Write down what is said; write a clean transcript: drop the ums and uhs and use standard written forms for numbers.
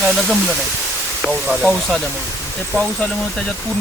खायला जमलं नाही. पाऊस आल्यामुळे. ते पाऊस आल्यामुळे त्याच्यात पूर्ण.